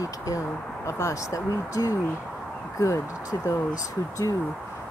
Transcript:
Ill of us, that we do good to those who do